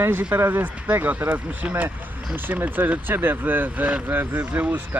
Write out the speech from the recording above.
Teraz jest tego, teraz musimy coś od ciebie wyłuskać.